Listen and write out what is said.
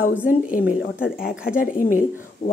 1000 ml অর্থাৎ 1000 ml।